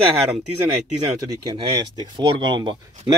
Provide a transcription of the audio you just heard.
13, 11, 15-én helyezték forgalomba.